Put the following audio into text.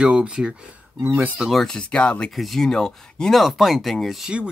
Jobs here. We missed the Lurchis Godly because you know, the funny thing is, she